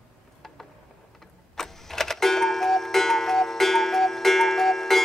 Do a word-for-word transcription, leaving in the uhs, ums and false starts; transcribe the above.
(no speech)